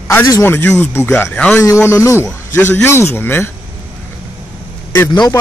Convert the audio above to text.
I just want to use Bugatti. I don't even want a new one. Just a used one, man. If nobody